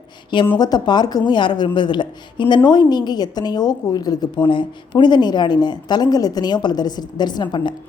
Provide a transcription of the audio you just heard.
என் முகத்தை பார்க்கவும் யாரும் விரும்புறதில்லை. இந்த நோய் நீங்கள் எத்தனையோ கோவில்களுக்கு போனேன், புனித நீராடினேன், தலங்கள் எத்தனையோ பல தரிசனம் பண்ணேன்.